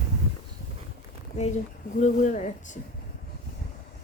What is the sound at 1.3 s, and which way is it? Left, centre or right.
Speech, left.